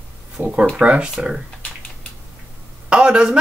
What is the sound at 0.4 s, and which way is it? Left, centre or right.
Speech, right.